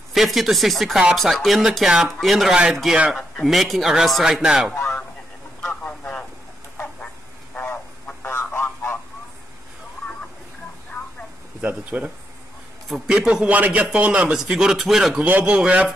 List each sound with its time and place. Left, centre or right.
0.1 s a man's voice: centre
4.7 s a sound: centre
7.5 s a sound: left
11.6 s speech: centre
12.8 s a man's voice: centre
13.5 s a man's voice: right
14.3 s speech: centre
15.1 s speech: right